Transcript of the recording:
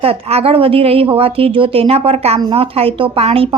આગળ વધી રહી હોવાથી જો તેના પર કામ ન થાય તો પાણી.